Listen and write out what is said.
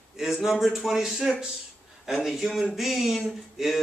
Is number 26, and the human being is.